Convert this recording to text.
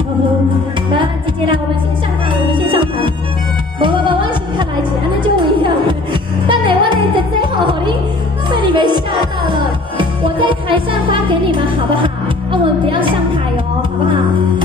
来，姐姐来，我们先上台，我们先上台。无无无，我先较来一下，按呢就危险。等下我的姐姐吼，予你被你们吓到了。我在台上发给你们，好不好？啊，我们不要上台哦，好不好？